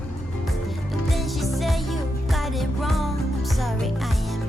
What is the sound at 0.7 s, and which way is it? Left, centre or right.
Music, centre.